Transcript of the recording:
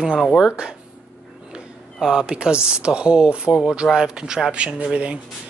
Going to work because the whole four-wheel drive contraption and everything.